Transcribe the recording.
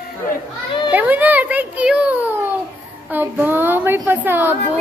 Tayo mo na, thank you! Aba, may pasabog.